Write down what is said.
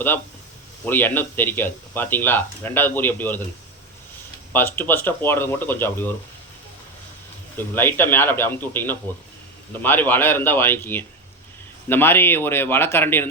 தான் உங்களுக்கு எண்ணெய் தெரிக்காது. பார்த்தீங்களா ரெண்டாவது பூரி எப்படி வருதுன்னு. ஃபஸ்ட்டாக போடுறது மட்டும் கொஞ்சம் அப்படி வரும். லைட்டாக மேலே அப்படி அமுத்தி விட்டிங்கன்னா போதும். இந்த மாதிரி வலை இருந்தால் வாங்கிக்கிங்க. இந்த மாதிரி ஒரு வலைக்கரண்டி இருந்தால்.